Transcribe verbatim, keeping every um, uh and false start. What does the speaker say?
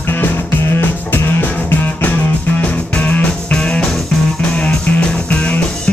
(no speech)